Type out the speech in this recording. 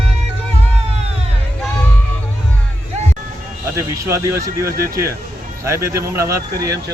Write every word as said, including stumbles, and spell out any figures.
આજે વિશ્વ આદિવાસી દિવસ જે છે, સાહેબે જેમ હમણાં વાત કરી એમ છે.